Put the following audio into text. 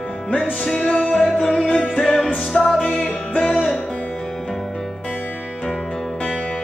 Men silhuetterne, dem står vi ved.